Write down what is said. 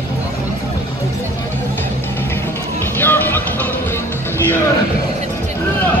You're absolutely beautiful.